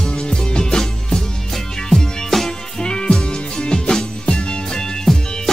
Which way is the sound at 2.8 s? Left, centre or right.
Left.